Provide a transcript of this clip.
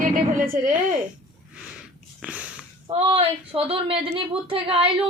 কেটে ফেলেছে রে। ওই সদর মেদিনীপুর থেকে আইলু।